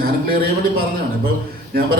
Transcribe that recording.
ഞാൻ ക്ലിയർ ചെയ്യാൻ വേണ്ടി പറഞ്ഞതാണ്. ഇപ്പം ഞാൻ.